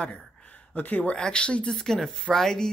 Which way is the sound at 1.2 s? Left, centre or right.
Centre.